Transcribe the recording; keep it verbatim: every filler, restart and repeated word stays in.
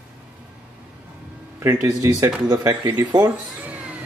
Printer is reset to the factory defaults.